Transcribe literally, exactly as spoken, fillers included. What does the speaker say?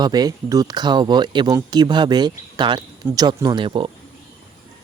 দুধ খাওয়াবো এবং কিভাবে তার যত্ন নেব।